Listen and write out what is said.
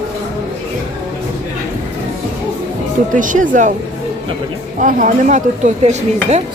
Тут іще зал. Ага, нема тут то теж місць, да?